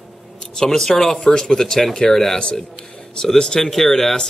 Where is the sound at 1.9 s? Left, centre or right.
Left.